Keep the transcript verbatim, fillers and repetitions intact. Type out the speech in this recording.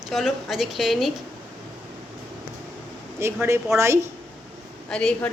চলো আজ খেয়ে নিক। এই ঘরে পড়াই আর এই ঘরে।